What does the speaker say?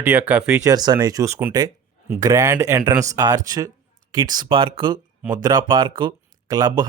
వీటి యొక్క ఫీచర్స్ అనేవి చూసుకుంటే grand entrance arch, kids park, Mudra park, club.